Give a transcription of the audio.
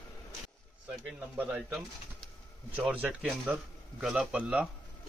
Second number item georgette के अंदर गला पल्ला।